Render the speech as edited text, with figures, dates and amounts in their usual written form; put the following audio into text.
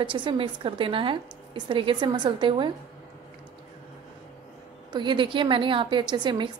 अच्छे से मिक्स कर देना है इस तरीके से मसलते हुए। तो ये देखिए मैंने यहाँ पे अच्छे से मिक्स